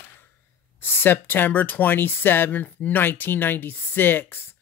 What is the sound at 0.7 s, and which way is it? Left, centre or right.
Speech, left.